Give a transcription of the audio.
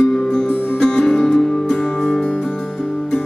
(no speech)